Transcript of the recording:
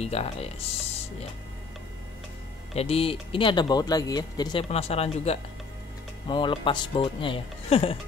Guys ya. Jadi ini ada baut lagi ya. Jadi saya penasaran juga mau lepas bautnya ya.